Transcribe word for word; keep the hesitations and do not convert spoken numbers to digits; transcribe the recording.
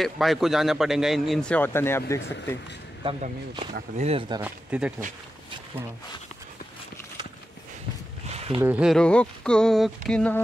भाई को जाना पड़ेगा, इन इनसे होता नहीं, आप देख सकते हैं। थांब थांब, मी दाखवतो. हे जरा तिथे ठेव. लहरों को किनारा.